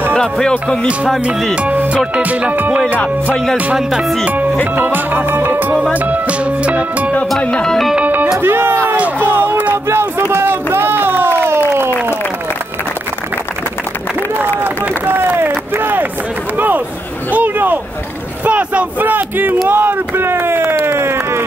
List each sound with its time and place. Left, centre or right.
0.1 s speech: centre
1.5 s music: right
2.1 s speech: right
4.7 s music: right
5.9 s speech: right
7.4 s music: centre
8.4 s speech: right
8.9 s a sound: right
9.8 s a sound: right
14.6 s run: right
16.5 s a sound: right
18.4 s speech: right